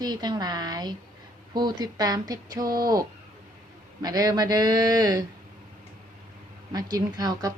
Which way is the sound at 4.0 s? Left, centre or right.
Centre.